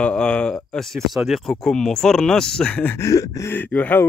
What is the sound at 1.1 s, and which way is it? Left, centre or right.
Speech, centre.